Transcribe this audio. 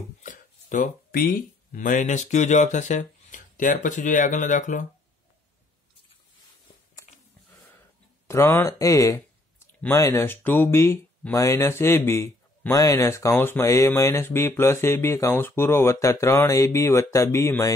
તો પી માઇનસ ક્યુ જવાબ થશે. ત્યાર પછી જોઈએ આગળનો દાખલો. 3 a minus 2b minus a b minus કૌંસમાં a minus b plus a b કૌંસ પૂરો વત્તા 3 એ બી વત્તા બી.